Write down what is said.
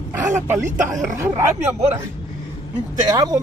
Ah, la palita, ra, mi amor. Te amo.